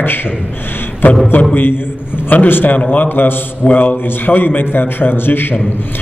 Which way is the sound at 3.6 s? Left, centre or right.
Left.